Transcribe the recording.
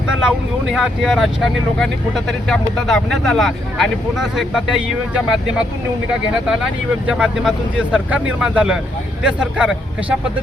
लावून घेऊन ह्या राजकारणी लोकांनी कुठंतरी त्या मुद्दा दाबण्यात आला आणि पुन्हा एकदा त्या ईव्हीएमच्या माध्यमातून निवडणुका घेण्यात आला आणि ईव्हीएमच्या माध्यमातून जे सरकार निर्माण झालं ते सरकार कशा पद्धती.